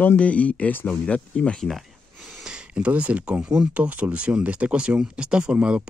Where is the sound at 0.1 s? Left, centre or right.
Left.